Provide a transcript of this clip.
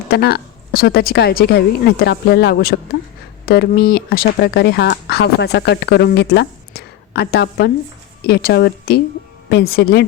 त्यांना स्वतःची काळजी घ्यावी, नाहीतर आपल्याला लागू शकतं. तर मी अशा प्रकारे हा हाफ असा कट करून घेतला. आता आपण याच्यावरती पेन्सिलने.